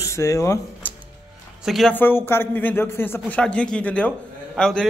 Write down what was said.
Céu, ó. Isso aqui já foi o cara que me vendeu que fez essa puxadinha aqui, entendeu? Aí o dele.